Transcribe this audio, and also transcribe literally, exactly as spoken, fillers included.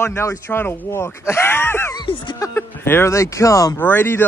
Now he's trying to walk. Here they come, ready to